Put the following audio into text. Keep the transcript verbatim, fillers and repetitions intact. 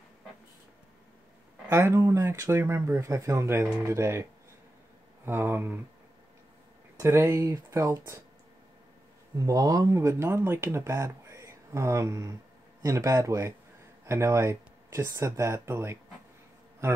I don't actually remember if I filmed anything today. Um, today felt long, but not like in a bad way. Um, in a bad way. I know I just said that, but like, I don't